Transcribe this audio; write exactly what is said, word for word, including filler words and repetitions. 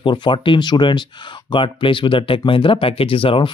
For fourteen students got placed with the Tech Mahindra. Package is around.